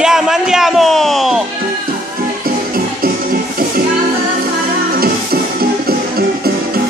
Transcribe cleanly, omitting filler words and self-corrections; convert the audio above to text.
Andiamo, andiamo!